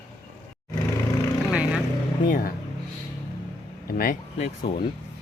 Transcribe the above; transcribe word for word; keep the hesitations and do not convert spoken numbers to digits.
ข้างไหนนะ เนี่ย เห็นไหมเลขศูนย์